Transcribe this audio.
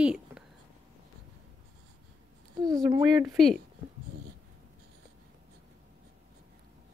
Those are some weird feet.